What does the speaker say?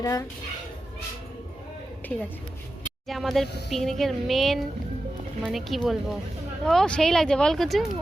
ঠিক আছে, যে আমাদের পিকনিকের মেন মানে কি বলবো, ও সেই লাগছে বল কিছু।